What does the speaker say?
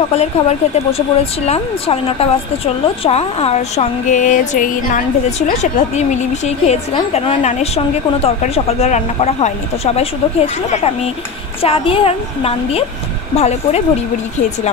সকালের খাবার খেতে বসে পড়েছিলাম, 9:30 বাজতে চললো। চা আর সঙ্গে যেই নান ভেজেছিল সেটা দিয়ে মিলিমিশেই খেয়েছিলাম, কেননা নানের সঙ্গে কোনো তরকারি সকালবেলা রান্না করা হয়নি, তো সবাই শুধু খেয়েছিল, বাট আমি চা দিয়ে আর নান দিয়ে ভালো করে ভরিয়ে ভরিয়ে খেয়েছিলাম।